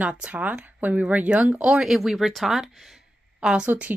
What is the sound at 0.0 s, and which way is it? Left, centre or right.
Speech, right.